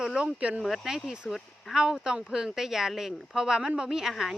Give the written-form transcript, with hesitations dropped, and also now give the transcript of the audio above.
ลดลงจนหมดในที่สุดเฮาต้องเพิงแต่ยาเร่งเพราะว่ามันบ่มีอาหาร